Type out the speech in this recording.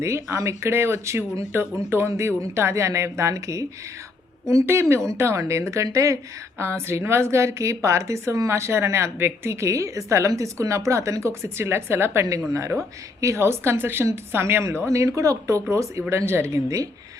ఆమె ఇక్కడే వచ్చి ఉంటోంది, ఉంటుంది అనే దానికి ఉంటే మేము ఉంటామండి. ఎందుకంటే శ్రీనివాస్ గారికి పార్వతీశం మాషార్ అనే వ్యక్తికి స్థలం తీసుకున్నప్పుడు అతనికి ఒక 60 lakhs ఎలా పెండింగ్ ఉన్నారో, ఈ హౌస్ కన్స్ట్రక్షన్ సమయంలో నేను కూడా ఒక 2 crores ఇవ్వడం జరిగింది.